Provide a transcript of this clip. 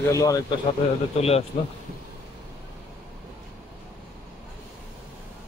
গেল, আরেকটার সাথে সাথে চলে আসলো।